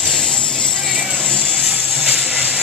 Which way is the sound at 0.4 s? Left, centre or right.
Left.